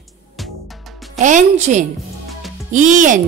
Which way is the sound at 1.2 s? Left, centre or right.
Right.